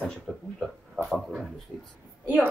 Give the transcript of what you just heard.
A un certo punto vaffanculo la giustizia. Io.